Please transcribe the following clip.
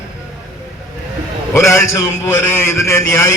ഒരാഴ്ച മുമ്പ് വരെ ഇതിനെ ന്യായ.